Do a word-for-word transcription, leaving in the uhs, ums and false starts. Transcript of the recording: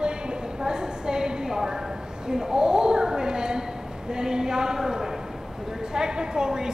With the present state of the art in older women than in younger women. So there are technical reasons.